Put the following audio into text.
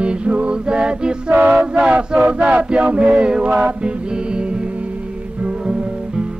José de Souza, Souza Peão meu apelido.